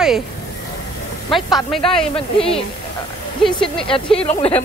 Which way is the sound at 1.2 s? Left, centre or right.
Centre.